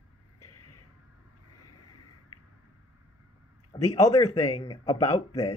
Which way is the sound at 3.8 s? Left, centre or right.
Centre.